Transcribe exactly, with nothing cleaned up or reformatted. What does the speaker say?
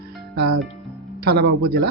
থানা বা উপজেলা।